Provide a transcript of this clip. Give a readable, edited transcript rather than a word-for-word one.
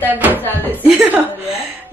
Gonzales. Yeah.